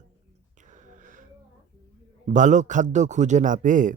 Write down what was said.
ভালো খাদ্য খুঁজে না পেয়ে।